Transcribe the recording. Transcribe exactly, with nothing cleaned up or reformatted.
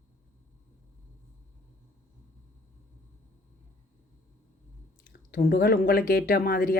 துண்டுகள் உங்களுக்கு ஏற்ற மாதிரி.